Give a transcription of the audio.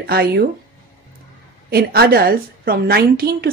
IU. In adults from 19 to